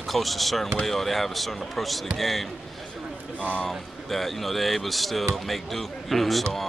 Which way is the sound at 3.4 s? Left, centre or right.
Left.